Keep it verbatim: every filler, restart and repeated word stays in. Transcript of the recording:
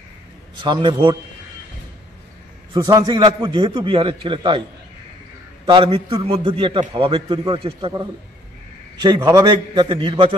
সামনে ভোট, সুশান্ত সিং রাজপুত যেহেতু বিহারের ছেলে, তাই তার মৃত্যুর মধ্যে দিয়ে একটা ভাবাবেগ তৈরি করার চেষ্টা করা হলো। সেই ভাবাবেগ যাতে নির্বাচন।